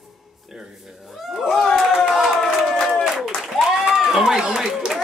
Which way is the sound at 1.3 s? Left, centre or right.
Centre.